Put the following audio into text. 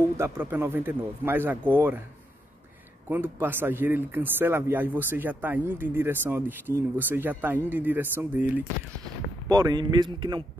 Ou da própria 99. Mas agora, quando o passageiro ele cancela a viagem, você já está indo em direção ao destino, você já está indo em direção dele. Porém, mesmo que não